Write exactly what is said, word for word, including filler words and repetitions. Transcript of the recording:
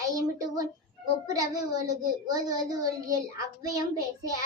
ஐயமிட்டு உண். ஒப்புரவு ஒழுகு. ஓதுவது ஒழியல். அவ்வியம் பேசு.